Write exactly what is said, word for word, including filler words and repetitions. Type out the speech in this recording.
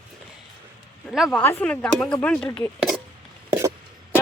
நல்லா வாசனை கம கமன்னு இருக்கு.